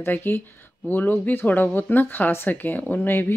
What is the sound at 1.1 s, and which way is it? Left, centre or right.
Speech, left.